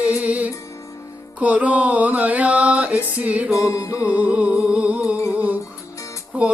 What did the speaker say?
Koronaya esir olduk.